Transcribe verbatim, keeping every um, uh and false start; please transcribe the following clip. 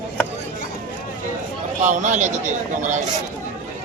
पाहुणा आले ते डोंगरावर.